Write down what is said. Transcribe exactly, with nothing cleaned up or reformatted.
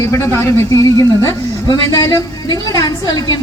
പ്രിയപ്പെട്ട താരം എത്തിയിരിക്കുന്നത്. അപ്പം എന്തായാലും നിങ്ങൾ ഡാൻസ് കളിക്കേണ്ട.